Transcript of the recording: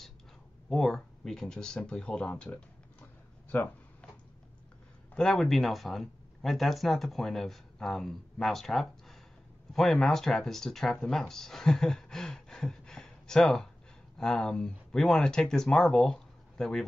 Or we can just simply hold on to it. So, but that would be no fun, right? That's not the point of Mousetrap. The point of Mousetrap is to trap the mouse. So, we want to take this marble that we've